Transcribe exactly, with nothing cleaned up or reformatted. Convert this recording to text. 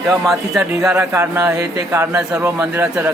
तेव्हा मातीचा ढिगारा काढणं, हे ते काढणं, सर्व मंदिराचं.